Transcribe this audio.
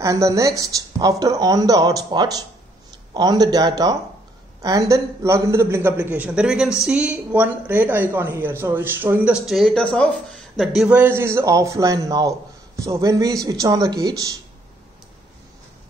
And the next, after on the hotspot, on the data, and then log into the Blynk application. There we can see one red icon here. So it's showing the status of the device is offline now. So when we switch on the kit,